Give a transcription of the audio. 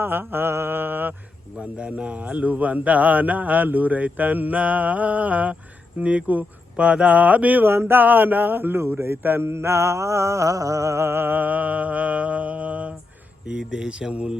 వందనాలు వందనాలు రైతన్నా, నీకు పదాభివందనాలు రైతన్నా. ఈ దేశములో.